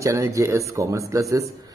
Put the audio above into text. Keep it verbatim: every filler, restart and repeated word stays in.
Channel J S Commerce Classes.